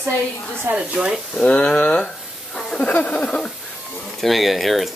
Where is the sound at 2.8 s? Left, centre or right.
Left.